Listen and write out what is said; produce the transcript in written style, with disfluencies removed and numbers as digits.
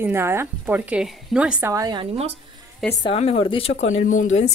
Nada, porque no estaba de ánimos, estaba, mejor dicho, con el mundo encima.